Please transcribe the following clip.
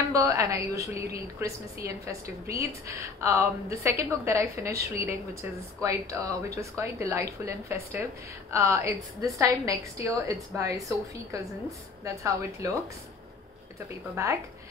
And I usually read Christmassy and festive reads. The second book that I finished reading, which was quite delightful and festive, it's This Time Next Year. It's by Sophie Cousens. That's how it looks. It's a paperback.